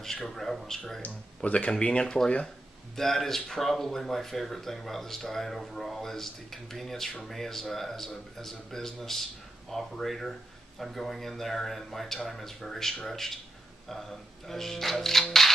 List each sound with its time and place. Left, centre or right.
0.0 s speech: centre
1.0 s speech: left
3.0 s speech: centre